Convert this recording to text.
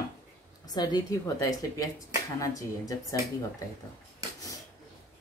सर्दी ठीक होता है, इसलिए प्याज खाना चाहिए जब सर्दी होता है तो।